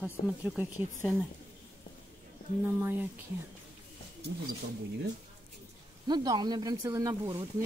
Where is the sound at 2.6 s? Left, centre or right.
Centre.